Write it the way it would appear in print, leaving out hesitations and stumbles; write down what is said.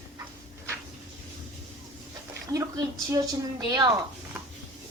이렇게 지어지는데요.